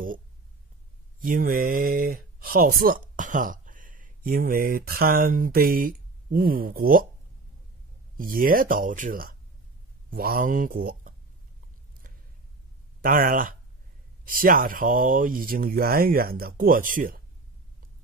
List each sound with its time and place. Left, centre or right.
1.2 s speech: right
8.2 s speech: right
13.0 s speech: right